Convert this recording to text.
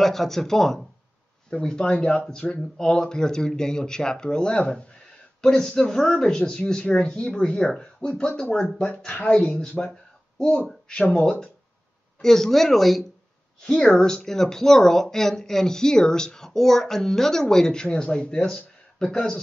Hatzafon that we find out that's written all up here through Daniel chapter 11. But it's the verbiage that's used here in Hebrew here. We put the word but tidings, but ushamot is literally hears in the plural and hears, or another way to translate this, because